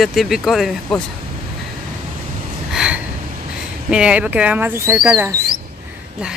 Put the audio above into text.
Típico de mi esposo. Miren, ahí para que vean más de cerca las